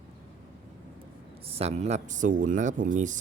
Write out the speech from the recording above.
สำหรับ0นะครับผมมี